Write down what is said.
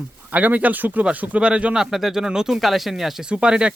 আগামীকাল শুক্রবার, শুক্রবারের জন্য আপনাদের জন্য নতুন কালেকশন নিয়ে আসছি, সুপার হিট।